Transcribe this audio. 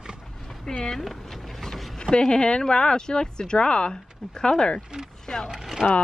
Finn. Finn, wow, she likes to draw and color. And Stella.